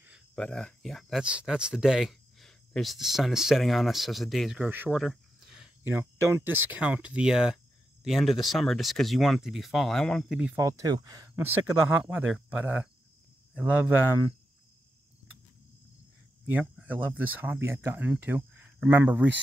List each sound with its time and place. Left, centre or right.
0.4 s speech: centre
1.2 s speech: centre
4.6 s speech: right
4.9 s cricket: centre
5.9 s speech: right
6.8 s speech: centre
10.5 s speech: right
11.3 s speech: right
16.8 s speech: right